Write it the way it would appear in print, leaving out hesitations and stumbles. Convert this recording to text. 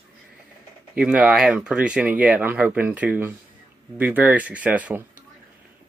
Even though I haven't produced any yet, I'm hoping to be very successful.